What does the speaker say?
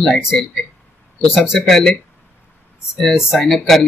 Light cell पे। तो सबसे पहले साइन अप करने।